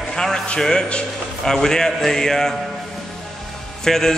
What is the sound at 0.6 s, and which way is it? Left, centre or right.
A man's voice, centre.